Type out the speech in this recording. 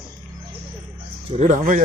ചെറിയ ഡാം.